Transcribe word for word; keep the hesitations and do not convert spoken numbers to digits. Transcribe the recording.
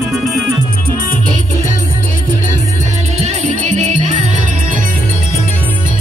के तुडम के तुडम लाल लाल के डेरा।